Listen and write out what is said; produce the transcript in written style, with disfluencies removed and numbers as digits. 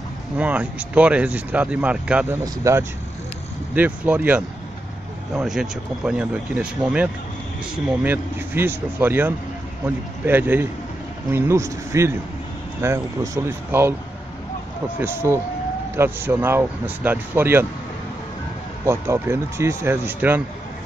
Uma história registrada e marcada na cidade de Floriano. Então a gente acompanhando aqui nesse momento, esse momento difícil para Floriano, onde perde aí um ilustre filho, né, o professor Luiz Paulo, professor tradicional na cidade de Floriano. Portal P Notícias registrando.